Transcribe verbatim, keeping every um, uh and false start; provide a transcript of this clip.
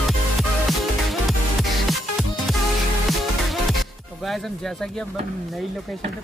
तो गाइस हम जैसा कि अब हम नई लोकेशन पे।